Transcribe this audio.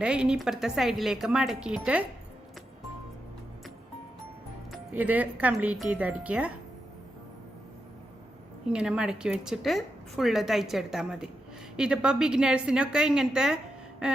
ഇനി ഇപ്പുറത്തെ സൈഡിലേക്ക് മടക്കിയിട്ട് ഇത് കംപ്ലീറ്റ് ചെയ്തടിക്കുക. ഇങ്ങനെ മടക്കി വെച്ചിട്ട് ഫുള്ള് തയ്ച്ചെടുത്താൽ മതി. ഇതിപ്പോൾ ബിഗിനേഴ്സിനൊക്കെ ഇങ്ങനത്തെ